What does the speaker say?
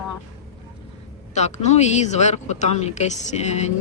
Так, ну і зверху там якесь.